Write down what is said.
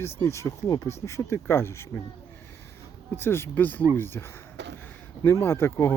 Об'ясніть, що хлопець, ну що ти кажеш мені? Ну це ж безглуздя. Нема такого.